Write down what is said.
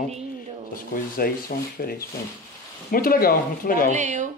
Lindo. Essas coisas aí são diferentes também. Muito legal, muito legal. Valeu.